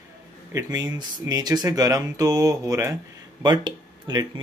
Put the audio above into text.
It means नीचे से गर्म तो हो रहा है, but let me.